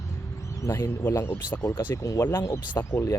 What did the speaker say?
Na walang obstacle. Kasi kung walang obstacle yan,